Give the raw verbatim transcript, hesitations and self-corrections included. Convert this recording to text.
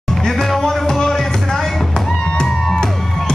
You've been a wonderful audience tonight.